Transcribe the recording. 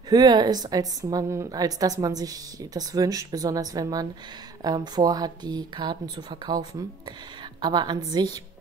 Höher ist, als dass man sich das wünscht, besonders wenn man vorhat, die Karten zu verkaufen. Aber an sich